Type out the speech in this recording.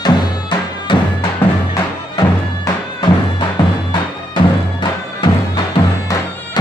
(no speech)